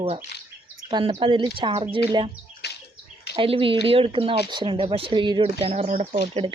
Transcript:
വന്നപ്പോൾ അതിൽ ചാർജും ഇല്ല. അതിൽ വീഡിയോ എടുക്കുന്ന ഓപ്ഷൻ ഉണ്ട്, പക്ഷേ വീഡിയോ എടുക്കാൻ പറഞ്ഞൂടെ, ഫോട്ടോ എടുക്കാൻ.